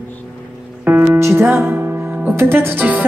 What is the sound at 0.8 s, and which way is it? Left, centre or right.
Music, right.